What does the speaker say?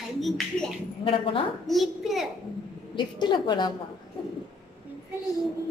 எங்கடா போலாம்? லிஃப்ட்ல போலாமா?